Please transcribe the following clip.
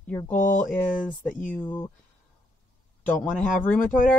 Your goal is that you don't want to have rheumatoid